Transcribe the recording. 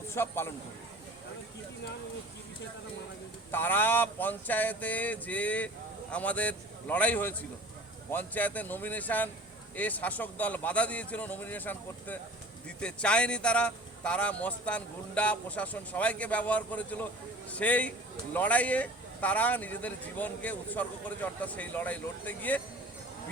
উৎসব পালন করি। তারা পঞ্চায়েতে যে আমাদের লড়াই হয়েছিল, পঞ্চায়েতে নমিনেশান এ শাসক দল বাধা দিয়েছিল, নমিনেশন করতে দিতে চায়নি তারা। তারা মস্তান, গুন্ডা, প্রশাসন সবাইকে ব্যবহার করেছিল। সেই লড়াইয়ে তারা নিজেদের জীবনকে উৎসর্গ করেছে, অর্থাৎ সেই লড়াই লড়তে গিয়ে।